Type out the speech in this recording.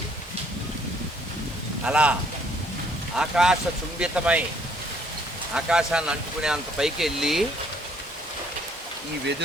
అలా ఆకాశ చుంబితమై ఆకాశాన్ని అంటుకునే అంత పైకి వెళ్ళి ఈ వెదురు.